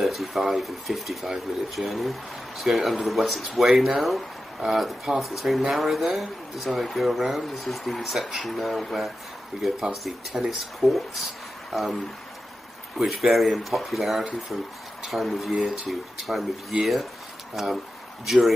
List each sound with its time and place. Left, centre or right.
0.0 s speech: centre